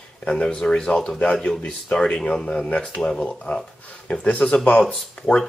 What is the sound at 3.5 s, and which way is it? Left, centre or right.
Speech, left.